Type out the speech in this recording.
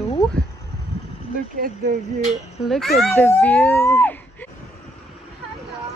Look at the view. Look at the view.